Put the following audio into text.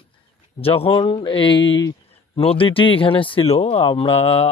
যখন এই নদীটি এখানে ছিল, আমরা